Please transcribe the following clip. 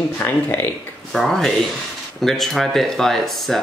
Pancake. Right. I'm gonna try a bit by itself.